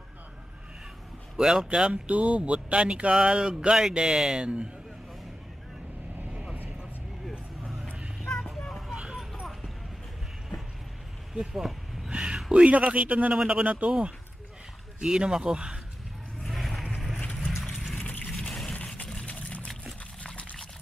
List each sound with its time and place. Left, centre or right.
1.3 s speech: centre
8.3 s vehicle: centre
8.8 s vehicle: centre
9.2 s a sound: centre
11.5 s a sound: centre
12.1 s a sound: centre
12.6 s speech: right
13.3 s speech: centre
13.7 s speech: right
15.0 s speech: centre
16.4 s vehicle: centre
17.2 s boat: left
17.9 s vehicle: left
19.2 s a sound: left